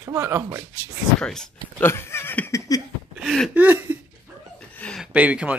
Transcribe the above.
Come on. Oh my Jesus Christ. Baby, come on.